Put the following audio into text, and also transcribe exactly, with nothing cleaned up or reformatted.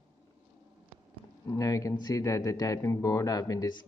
Now you can see that the typing board have been displayed.